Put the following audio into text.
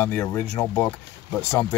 On the original book, but something.